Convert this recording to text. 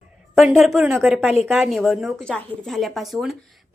पंढरपूर नगरपालिका निवडणूक जाहीर झाल्यापासून.